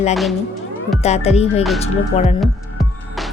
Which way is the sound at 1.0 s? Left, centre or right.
Centre.